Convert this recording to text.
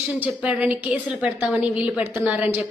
చెప్పాడని కేసులు పెడతామని వీళ్ళు పెడుతున్నారని చెప్పి.